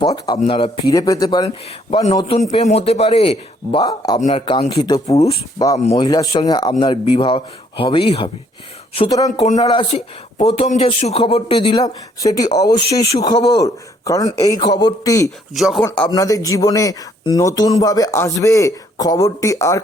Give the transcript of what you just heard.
পথ আপনারা ফিরে পেতে পারেন, বা নতুন প্রেম হতে পারে, বা আপনার কাঙ্ক্ষিত পুরুষ বা মহিলার সঙ্গে আপনার বিবাহ হবেই হবে। সুতরাং কন্যা রাশি, প্রথম যে সুখবরটি দিলাম সেটি অবশ্যই সুখবর, কারণ এই খবরটি যখন আপনাদের জীবনে নতুনভাবে আসবে, খবরটি আর